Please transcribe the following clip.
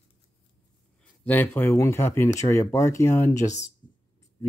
Then I play 1 copy of Naturia Barkion, just